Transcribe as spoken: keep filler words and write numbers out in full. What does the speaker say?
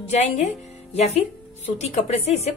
जाएंगे या फिर सूती कपड़े से इसे।